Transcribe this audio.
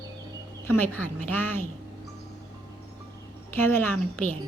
ทำไมผ่านมาได้ แค่เวลามันเปลี่ยน